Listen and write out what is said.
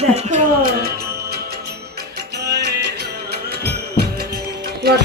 দেখো।